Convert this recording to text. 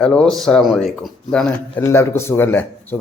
Hello, അസ്സലാമു അലൈക്കും. എന്താണ്, എല്ലാവർക്കും സുഖമല്ലേ?